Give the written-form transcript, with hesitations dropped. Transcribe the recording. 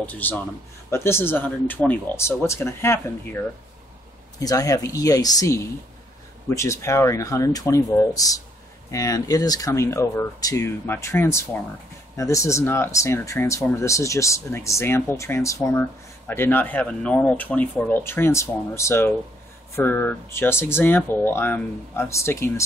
Voltages on them. But this is 120 volts. So what's going to happen here is I have the EAC, which is powering 120 volts, and it is coming over to my transformer. Now this is not a standard transformer. This is just an example transformer. I did not have a normal 24 volt transformer, so for just example, I'm sticking this